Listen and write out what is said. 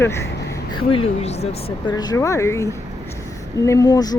Хвилююсь за все, переживаю і не можу.